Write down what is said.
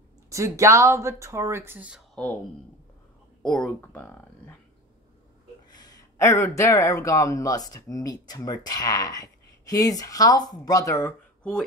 To Galbatorix's home, Orgban. There Aragorn must meet Murtagh, his half-brother, who